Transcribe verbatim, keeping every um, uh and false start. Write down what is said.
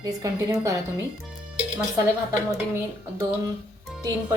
Please continue करा तुम्ही. मसाले भातामध्ये मी दोन तीन.